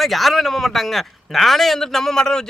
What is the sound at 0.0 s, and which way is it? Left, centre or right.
Speech, centre.